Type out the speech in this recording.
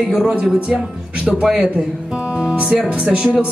Юродивы тем, что поэты. Серб сощурился.